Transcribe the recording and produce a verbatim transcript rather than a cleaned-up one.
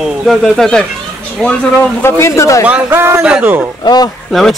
Tuh, tuh, tuh, tuh. Mau disuruh buka pintu, Tay. Makanya tuh. Oh, Namanya.